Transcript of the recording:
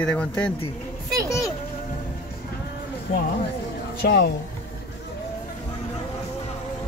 Siete contenti? Sì. Qua? Ciao.